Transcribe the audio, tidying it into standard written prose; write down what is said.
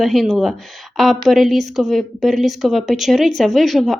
Загинула, а переліскова печериця вижила.